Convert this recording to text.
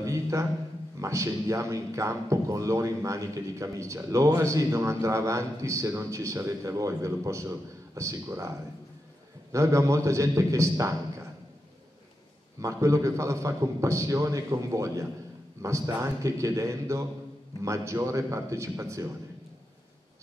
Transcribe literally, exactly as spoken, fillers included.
Vita, ma scendiamo in campo con loro in maniche di camicia. L'Oasi non andrà avanti se non ci sarete voi, ve lo posso assicurare. Noi abbiamo molta gente che è stanca, ma quello che fa lo fa con passione e con voglia, ma sta anche chiedendo maggiore partecipazione.